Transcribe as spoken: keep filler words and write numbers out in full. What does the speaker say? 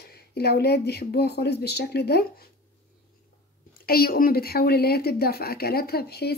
الأولاد يحبوها خالص بالشكل ده. اي ام بتحاول ان هي تبدع في اكلاتها بحيث.